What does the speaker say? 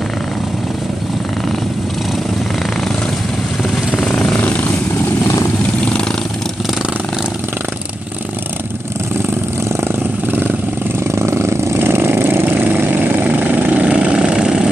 (no speech)